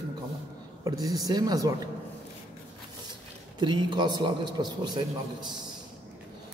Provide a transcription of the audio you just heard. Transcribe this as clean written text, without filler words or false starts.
Common, but this is same as what? 3 cos log x plus 4 sin log x.